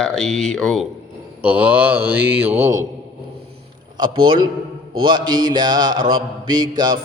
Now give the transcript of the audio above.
E, ഉ, ഗ, ഗി, ഗു. അപ്പോൾ വ ഇലാ റബ്ബിക.